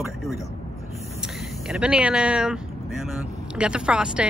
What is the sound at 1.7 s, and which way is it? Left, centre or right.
Speech, centre.